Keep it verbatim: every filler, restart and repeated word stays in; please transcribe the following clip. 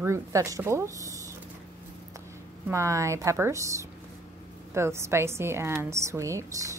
Root vegetables, my peppers, both spicy and sweet.